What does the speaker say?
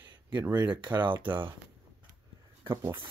Getting ready to cut out a couple of